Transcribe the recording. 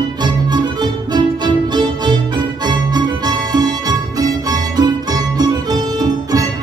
(no speech)